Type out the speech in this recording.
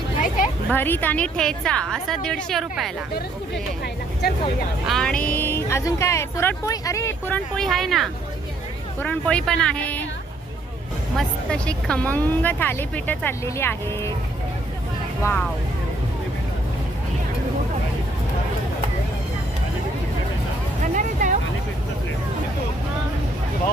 भरीत आणि ठेचा असं 150 रुपयाला. आणि अजून काय? पुरणपोळी. अरे, पुरणपोळी आहे ना, पुरणपोळी पण आहे. मस्त अशी खमंग थालीपीठं चाललेली आहेत. वाव.